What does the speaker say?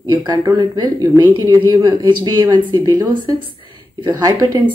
You control it well, you maintain your HbA1c below 6. If you're hypertensive,